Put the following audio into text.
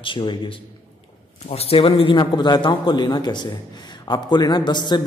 अच्छी होएगी। और सेवन विधि मैं आपको बता देता हूँ आपको लेना कैसे है। आपको लेना 10 से